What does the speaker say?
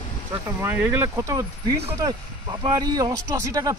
একটা এগুলো কত প্রিন্ট কত বাবারই 88 টাকা।